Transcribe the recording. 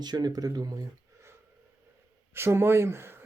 Нічого не придумаю. Що маємо?